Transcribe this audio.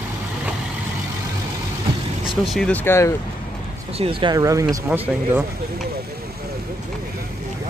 Let's go see this guy. Let's go see this guy revving this Mustang though.